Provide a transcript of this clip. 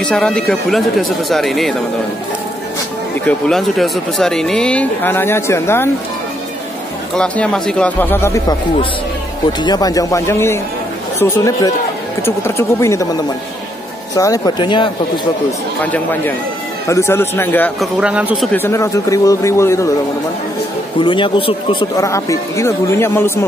Kisaran 3 bulan sudah sebesar ini, teman-teman. 3 bulan sudah sebesar ini, anaknya jantan. Kelasnya masih kelas pasar tapi bagus. Bodinya panjang-panjang ini, susunya tercukupi ini, teman-teman. Soalnya badannya bagus-bagus, panjang-panjang, halus-halus. Nah, nggak kekurangan susu biasanya rada kriwul-kriwul itu loh, teman-teman. Bulunya kusut-kusut orang api. Ini bulunya melus-melus.